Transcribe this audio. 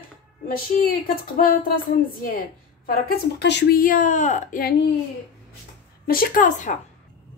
ماشي كتقبط راسها مزيان، فراه كتبقى شوية يعني ماشي قاصحة.